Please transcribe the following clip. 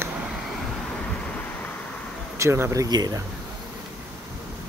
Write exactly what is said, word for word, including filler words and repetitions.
C'è una preghiera.